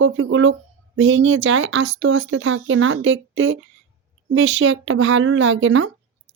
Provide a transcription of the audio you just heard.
কপিগুলো ভেঙে যায়, আস্তে আস্তে থাকে না, দেখতে বেশি একটা ভালো লাগে না।